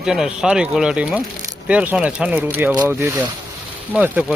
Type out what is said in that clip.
છે ને સારી ક્વોલિટીમાં 1396 રૂપિયા ભાવ થયો છે. મસ્ત.